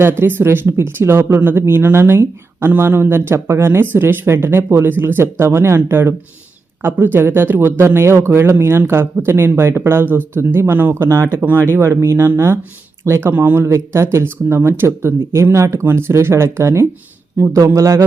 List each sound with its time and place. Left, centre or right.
0.0 s speech: right
13.3 s speech: right
13.7 s speech: right
17.7 s speech: right